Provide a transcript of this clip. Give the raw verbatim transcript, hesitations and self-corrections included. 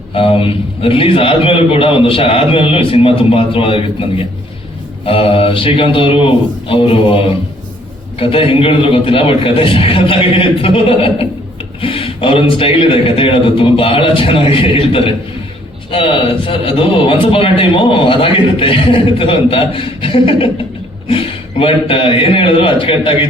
Release ಆದ್ಮೇಲೂ ಕೂಡ, ಒಂದು ವರ್ಷ ಆದ್ಮೇಲೂ ಈ ಸಿನಿಮಾ ತುಂಬಾ ಹತ್ರವಾಗಿತ್ತು ನನಗೆ. ಶ್ರೀಕಾಂತ್ ಅವರು ಅವರು ಕತೆ ಹೆಂಗ್ ಹೇಳಿದ್ರು ಗೊತ್ತಿಲ್ಲ, ಬಟ್ ಕತೆ ಸಖತ್ತಾಗೇ ಇತ್ತು. ಅವ್ರೊಂದು ಸ್ಟೈಲ್ ಇದೆ ಕತೆ ಹೇಳೋದು, ತುಂಬಾ ಬಹಳ ಚೆನ್ನಾಗಿ ಹೇಳ್ತಾರೆ. ಸರ್, ಅದು once upon a time ಅದಾಗಿರುತ್ತೆ ಅಂತ. ಬಟ್ ಏನ್ ಹೇಳಿದ್ರು ಅಚ್ಚುಕಟ್ಟಾಗಿ.